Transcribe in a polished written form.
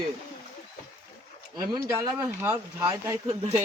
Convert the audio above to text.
এমন জ্বালাবে হাত ঝাই তাই করে।